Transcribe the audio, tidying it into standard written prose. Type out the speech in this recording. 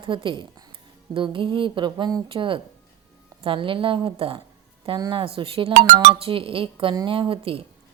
होते. दोघेही प्रपंच चाललेला होता. त्यांना सुशीला नावाची एक कन्या होती.